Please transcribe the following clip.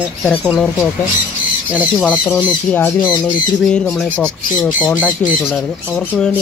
തിരക്കുള്ളവർക്കുമൊക്കെ ഇണക്കി വളർത്തണമെന്ന് ഒത്തിരി ആഗ്രഹമുള്ളവർ ഒത്തിരി പേര് നമ്മളെ കോൺടാക്ട് ചെയ്തിട്ടുണ്ടായിരുന്നു. അവർക്ക് വേണ്ടി.